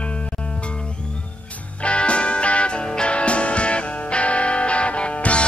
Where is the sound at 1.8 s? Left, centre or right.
Left.